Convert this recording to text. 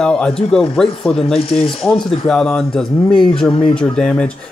I do go right for the Night Daze onto the Groudon, does major, major damage.